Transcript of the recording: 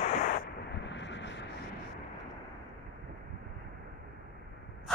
(no speech)